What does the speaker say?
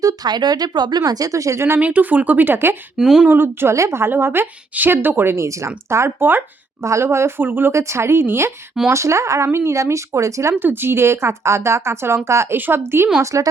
থাইরয়েডের প্রবলেম আছে, তো সেজন্য আমি একটু ফুলকপিটাকে নুন হলুদ জলে ভালোভাবে সেদ্ধ করে নিয়েছিলাম। তারপর ভালোভাবে ফুলগুলোকে ছাড়িয়ে নিয়ে মশলা, আর আমি নিরামিষ করেছিলাম, তো জিরে, আদা, কাঁচা লঙ্কা এসব দিয়ে মশলাটা।